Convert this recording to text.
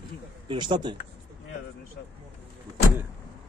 Или штатный? Нет, это не штатный. Не.